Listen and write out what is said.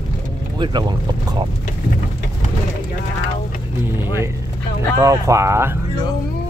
อุ๊ยระวังตกขอบ นี่ แล้วก็ขวา หลุม